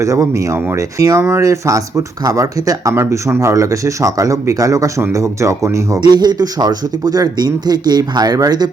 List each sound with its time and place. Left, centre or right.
0.0 s speech: right
6.0 s speech: right